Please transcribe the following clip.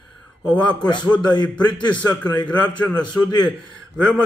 Ovako svuda i pritisak na igrače, na sudije. Veoma